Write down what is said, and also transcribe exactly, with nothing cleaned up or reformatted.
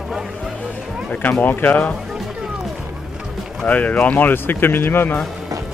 Avec un brancard. Ah, il y a vraiment le strict minimum, hein.